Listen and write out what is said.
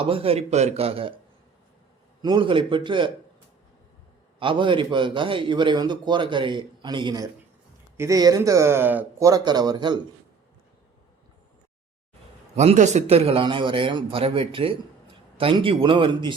அபகரிப்பதற்காக, நூல்களை பெற்று அபகரிப்பதற்காக இவரை கோரக்கரை அணுகினர். இதை அறிந்த கோரக்கர் அவர்கள் வந்த சித்தர்கள் அனைவரையும் வரவேற்று தங்கி உணவருந்தி.